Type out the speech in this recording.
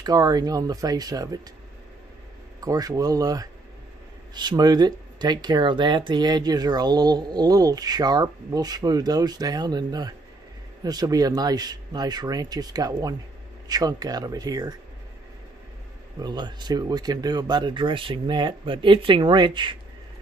Scarring on the face of it. Of course, we'll smooth it, take care of that. The edges are a little sharp. We'll smooth those down, and this will be a nice wrench. It's got one chunk out of it here. We'll see what we can do about addressing that. But interesting wrench.